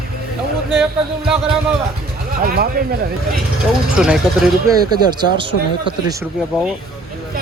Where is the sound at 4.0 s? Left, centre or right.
Centre.